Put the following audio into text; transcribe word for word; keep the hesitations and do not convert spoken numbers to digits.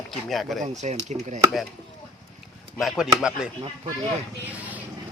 กินยากก็ได้ บ่ต้องใส่น้ำจิ้มก็ได้ แม่นหมายพอดีมักเลย มักพอดีเลย